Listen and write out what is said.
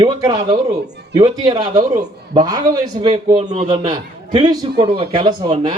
ಯುವಕರಾದವರು, ಯುವತಿಯರಾದವರು ಭಾಗವಹಿಸಬೇಕು ಅನ್ನೋದನ್ನ ತಿಳಿಸಿಕೊಡುವ ಕೆಲಸವನ್ನ.